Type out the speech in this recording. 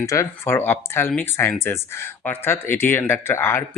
For Ophthalmic Sciences, অর্থাৎ এটি doctor আর.পি.